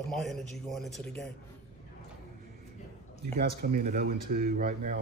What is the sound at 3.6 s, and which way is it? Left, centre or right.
Speech, right.